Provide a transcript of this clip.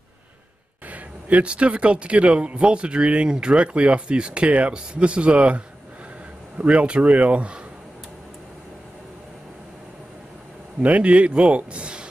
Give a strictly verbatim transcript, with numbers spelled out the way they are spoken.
It's difficult to get a voltage reading directly off these caps. This is a rail-to-rail. ninety-eight volts.